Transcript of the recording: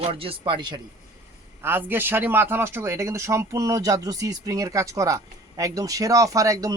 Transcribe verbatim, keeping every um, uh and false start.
Gorgeous পাড়ি শাড়ি। আজকের শাড়ি মাথা নষ্ট করে। এটা কিন্তু সম্পূর্ণ জারদৌসি স্প্রিং এর কাজ করা, একদম সেরা অফার, একদম।